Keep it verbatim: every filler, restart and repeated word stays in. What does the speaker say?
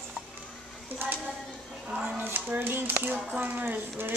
And hurting cucumbers.